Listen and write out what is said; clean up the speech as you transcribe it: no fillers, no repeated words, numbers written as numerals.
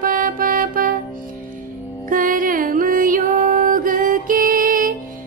प प। कर्म योग के।